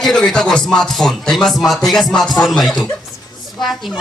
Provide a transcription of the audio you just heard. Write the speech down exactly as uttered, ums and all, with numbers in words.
Kĩndũ gĩtagwo smartphone. Taima smart, taiga smartphone maitũ.